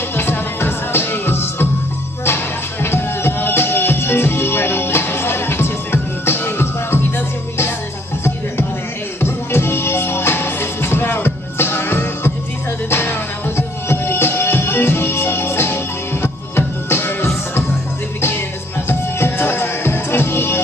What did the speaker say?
The sound of voice of rage. The dog page, I took the right on left, even tear stains on the page. He does in reality, he's getting all the age. If his smile in return, if he held it down, I would give him what he earned. Something, something, something, I forgot the words. Live again is my lesson that I learned.